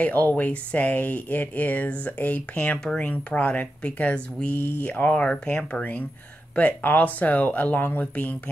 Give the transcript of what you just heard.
I always say it is a pampering product because we are pampering, but also along with being